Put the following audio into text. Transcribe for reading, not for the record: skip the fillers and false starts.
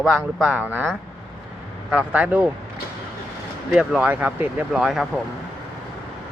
บ้างหรือเปล่านะ ก็ลองสตาร์ทดู เรียบร้อยครับ ติดเรียบร้อยครับผม